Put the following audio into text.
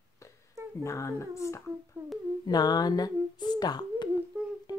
Non-stop. Non-stop.